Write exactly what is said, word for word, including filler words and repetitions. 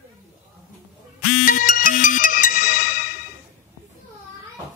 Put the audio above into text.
(no speech)